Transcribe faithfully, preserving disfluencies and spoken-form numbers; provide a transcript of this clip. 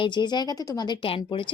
যে জায়গাতে তোমাদের ট্যান পড়েছে।